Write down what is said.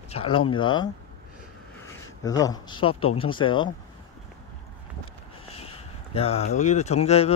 잘 나옵니다. 그래서 수압도 엄청 세요. 야, 여기는 정자해변.